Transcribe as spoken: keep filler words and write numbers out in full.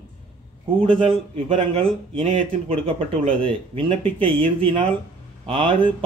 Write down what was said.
கூடுதல் விவரங்கள் இணையத்தில் கொடுக்கப்பட்டுள்ளது. விண்ணப்பிக்க இறுதி நாள் ஆறு.